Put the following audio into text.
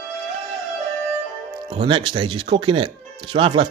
Well, the next stage is cooking it. So I've left